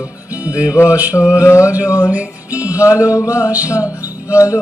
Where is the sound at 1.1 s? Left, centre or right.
Left.